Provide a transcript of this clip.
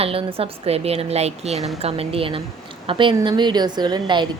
ചാനലൊന്ന് സബ്സ്ക്രൈബ് ചെയ്യണം, ലൈക്ക് ചെയ്യണം, കമൻറ്റ് ചെയ്യണം. അപ്പോൾ എന്നും വീഡിയോസുകൾ ഉണ്ടായിരിക്കും.